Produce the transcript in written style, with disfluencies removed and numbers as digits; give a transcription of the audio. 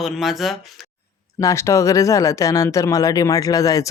माझं नाश्ता वगैरे झाला, त्यानंतर मला डीमार्टला जायचं.